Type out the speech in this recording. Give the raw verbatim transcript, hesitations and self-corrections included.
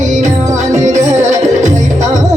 ज्ञान ग.